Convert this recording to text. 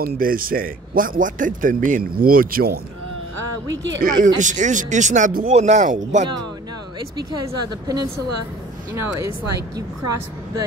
They say. What does that mean, war zone? We get like It's not war now, but No. It's because the peninsula, is like you cross the